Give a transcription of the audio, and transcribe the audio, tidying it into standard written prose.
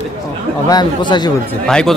ভাই আমি 85 বলছি। ভাই কত?